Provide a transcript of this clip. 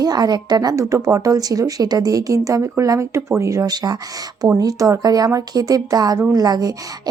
আর একটা না দুটো পটল ছিল, সেটা দিয়ে কিন্তু আমি করলাম একটু পনির রসা। পনির তরকারি আমার খেতে দারুণ লাগে।